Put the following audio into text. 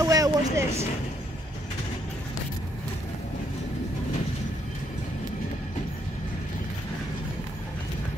Where was this?